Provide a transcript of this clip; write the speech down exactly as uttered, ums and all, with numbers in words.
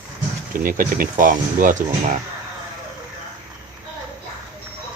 จุดนี้ก็จะเป็นฟองรั่วซึมออกมา